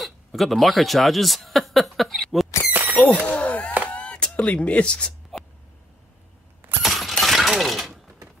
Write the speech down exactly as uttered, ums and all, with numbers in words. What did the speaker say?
I got the microchargers. Well, oh, totally missed. Oh.